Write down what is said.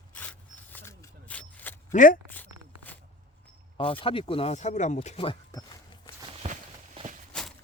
예? 아, 삽 있구나. 삽을 한번 해봐야겠다.